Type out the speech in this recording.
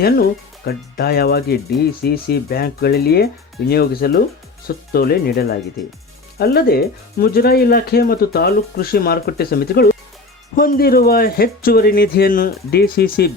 ಯನ್ನು ಕಡ್ಡಾಯವಾಗಿ ಡಿಸಿಸಿ ಬ್ಯಾಂಕ್ಗಳಲ್ಲಿಯೇ ವಿನಿಯೋಗಿಸಲು ಸುತ್ತೋಲೆ ನೀಡಲಾಗಿದೆ. ಅಲ್ಲದೆ ಮುಜರಾಯಿ ಇಲಾಖೆ ಮತ್ತು ತಾಲೂಕು ಕೃಷಿ ಮಾರುಕಟ್ಟೆ ಸಮಿತಿಗಳು ಹೊಂದಿರುವ ಹೆಚ್ಚುವರಿ ನಿಧಿಯನ್ನು ಡಿಸಿಸಿ.